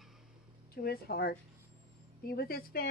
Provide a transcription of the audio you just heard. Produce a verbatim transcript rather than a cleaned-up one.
To his heart. Be with his family.